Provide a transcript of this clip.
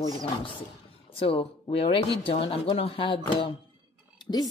What you want to see. So we're already done. I'm gonna add this.